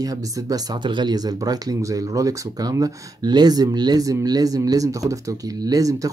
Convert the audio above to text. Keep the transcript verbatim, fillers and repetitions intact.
بالذات بقى الساعات الغالية زي البرايتلينج وزي الرولكس والكلام ده، لازم لازم لازم لازم تاخدها في توكيل، لازم تاخد.